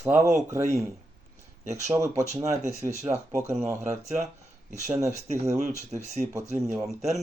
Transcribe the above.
Слава Україні! Якщо ви починаєте свій шлях покерного гравця і ще не встигли вивчити всі потрібні вам терміни,